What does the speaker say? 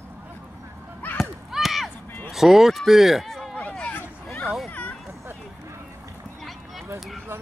Goed, Peer.